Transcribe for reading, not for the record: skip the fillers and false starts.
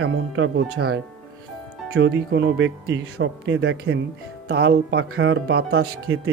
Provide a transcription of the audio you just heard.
এমনটা বোঝায়। যদি কোনো ব্যক্তি স্বপ্নে দেখেন তাল পাখার বাতাস খেতে।